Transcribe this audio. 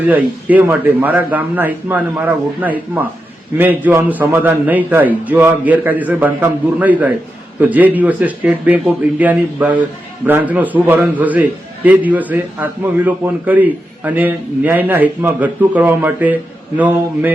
જાય તે માટે મારા ગામના હિતમાં અને મારા વોર્ડના હિતમાં મેં જો આનું સમાધાન નહીં થાય, જો આ ગેરકાયદેસર બાંધકામ દૂર નહીં થાય, તો જે દિવસે state bank of ઇન્ડિયાની બ્રાન્ચનો શુભારંભ થશે તે દિવસે આત્મવિલોપન કરી અને ન્યાયના હિતમાં ઘટતું કરવા માટેનો મેં.